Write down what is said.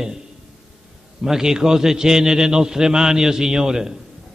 Ma che cosa c'è nelle nostre mani, o Signore?